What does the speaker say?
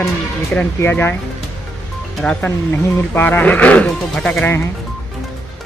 वितरण किया जाए। राशन नहीं मिल पा रहा है, लोगों को भटक रहे हैं।